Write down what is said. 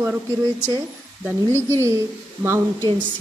আরও কি রয়েছে? The Nilgiri mountains.